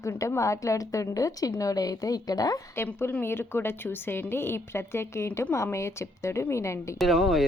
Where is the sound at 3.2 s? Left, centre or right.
Left.